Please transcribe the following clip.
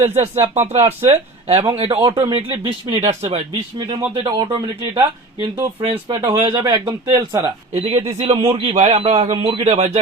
Celsius তাপমাত্রা আসছে এবং এটা অটোমেটিকলি 20 মিনিট আসছে ভাই। 20 মিনিটের মধ্যে এটা অটোমেটিকলি এটা কিন্তু ফ্রেঞ্চ ফ্রাইটা হয়ে যাবে একদম তেল ছাড়া। এদিকে দিছিল মুরগি ভাই, আমরা এখন মুরগিটা ভাজা।